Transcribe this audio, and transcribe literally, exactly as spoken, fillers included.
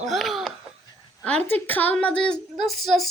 Artık kalmadığında sıra.